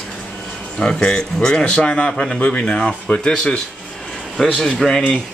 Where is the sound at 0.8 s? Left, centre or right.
Centre.